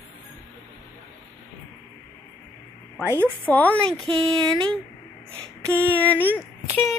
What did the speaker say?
Why are you falling, Kenny? Kenny, Kenny.